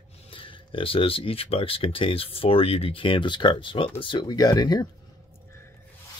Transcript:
It says each box contains 4 UD canvas cards. Well, let's see what we got in here.